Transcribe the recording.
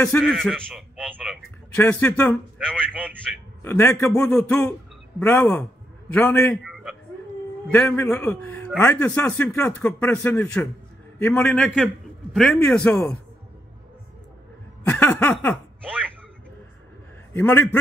Predsjedniče, Pozdrav. Čestitam. Evo ih momci. Neka budu tu. Bravo. Johnny. Demil, ajde sasvim kratko, predsjedniče. Ima li neke premije za ovo? Molim? Ima li